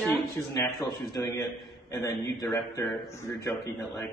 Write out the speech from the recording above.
She's natural, she was doing it, and then you direct her, you're joking that like,